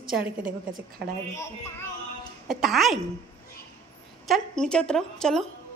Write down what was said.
चढ़ के देखो कैसे खड़ा है। ताई चल नीचे उतरो, चलो।